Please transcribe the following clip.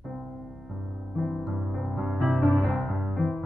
(no speech)